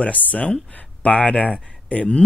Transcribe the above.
Oração para